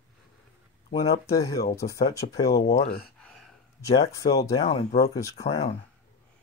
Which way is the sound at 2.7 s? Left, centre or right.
Left.